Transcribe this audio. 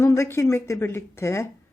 Yanındaki ilmekle birlikte.